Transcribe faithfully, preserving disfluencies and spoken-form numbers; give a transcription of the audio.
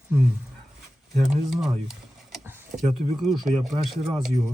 М, Я не знаю. Я тобі кажу, що я перший раз його.